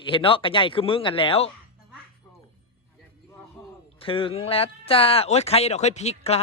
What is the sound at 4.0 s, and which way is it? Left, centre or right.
Speech, centre.